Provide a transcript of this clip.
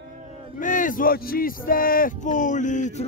My złociste w pół litru.